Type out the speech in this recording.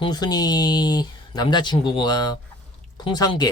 풍순이 남자친구가 풍산개.